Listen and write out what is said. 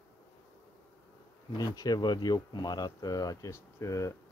Din ce văd eu cum arată acest